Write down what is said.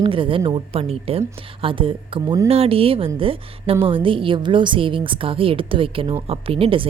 Note பண்ணிவிட்டு அதுக்கு முன்னாடியே வந்து நம்ம வந்து எவ்வளோ சேவிங்ஸ்க்காக எடுத்து வைக்கணும் அப்படின்னு டிசைட்.